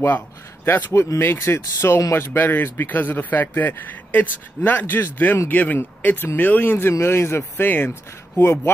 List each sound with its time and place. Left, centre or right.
0.7 s speech: left